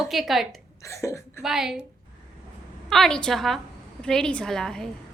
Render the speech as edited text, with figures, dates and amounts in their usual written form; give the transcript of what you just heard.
Okay, cut, bye. आणि चहा ready झाला आहे.